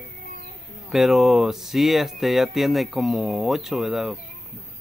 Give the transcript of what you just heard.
Pero sí, ya tiene como 8, ¿verdad?